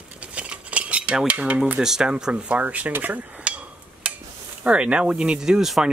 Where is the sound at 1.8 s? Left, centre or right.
Centre; by 2.9 s right.